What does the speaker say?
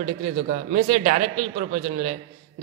Decrease होगा। Means ये directly proportional है।